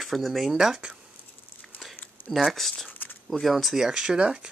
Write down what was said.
From the main deck. Next, we'll go into the extra deck.